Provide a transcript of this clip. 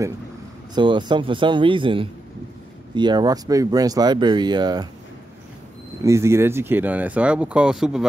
So for some reason, the Roxbury Branch Library needs to get educated on that. So I will call Supervisor.